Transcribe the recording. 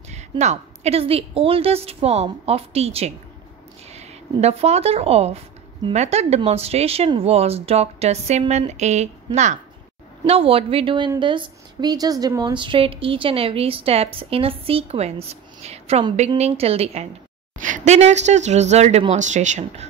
Now, it is the oldest form of teaching. The father of method demonstration was Dr. Simon A. Knapp. Now what we do in this, we just demonstrate each and every steps in a sequence from beginning till the end. The next is result demonstration.